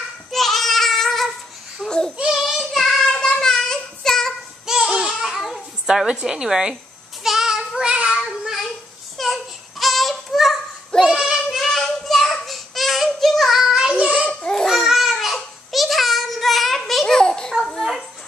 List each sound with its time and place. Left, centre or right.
0.3 s a sound: centre
2.3 s child singing: centre
3.2 s a sound: centre
4.6 s babbling: centre
5.3 s babbling: centre
5.9 s a woman's voice: centre
7.2 s child singing: centre
9.1 s child singing: centre
11.5 s child singing: centre
14.5 s babbling: centre
14.8 s a sound: centre
17.5 s a sound: centre